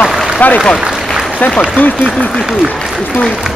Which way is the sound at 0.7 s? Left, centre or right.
Centre.